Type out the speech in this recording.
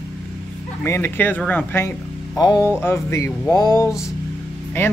Me and the kids, we're gonna paint all of the walls and